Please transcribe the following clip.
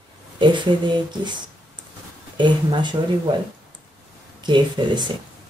F de x es mayor o igual que f de c.